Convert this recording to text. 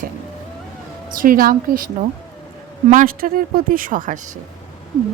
শ্রীরামকৃষ্ণ মাস্টারের প্রতি সহাস্যে।